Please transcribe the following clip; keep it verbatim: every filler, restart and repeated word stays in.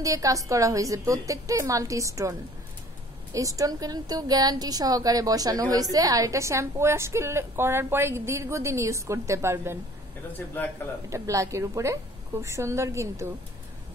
দিয়ে কাজ করা হয়েছে, প্রত্যেকটাই multi stone. Stone কিন্তু গ্যারান্টি সহকারে বসানো হয়েছে। আর এটা শ্যাম্পু ওয়াশ করার পরে দীর্ঘদিন ইউজ করতে পারবেন। এটা হচ্ছে ব্ল্যাক কালার, এটা ব্ল্যাকের উপরে খুব সুন্দর কিন্তু।